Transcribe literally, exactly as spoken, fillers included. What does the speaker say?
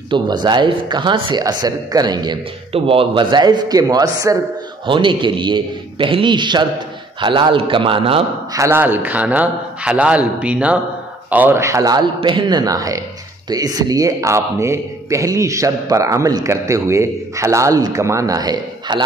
तो वज़ाइफ कहाँ से असर करेंगे? तो वज़ाइफ के मुअस्सर होने के लिए पहली शर्त हलाल कमाना, हलाल खाना, हलाल पीना और हलाल पहनना है। तो इसलिए आपने पहली शर्त पर अमल करते हुए हलाल कमाना है, हलाल।